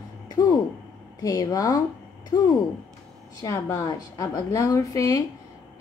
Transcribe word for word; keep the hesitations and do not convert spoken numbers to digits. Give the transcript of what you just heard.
थू, थे वाव थू। शाबाश। अब अगला हुर्फ है।